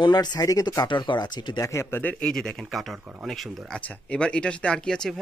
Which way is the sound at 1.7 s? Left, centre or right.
Left.